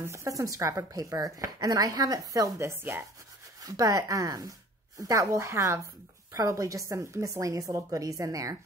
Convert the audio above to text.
That's some scrapbook paper. And then I haven't filled this yet, but that will have probably just some miscellaneous little goodies in there.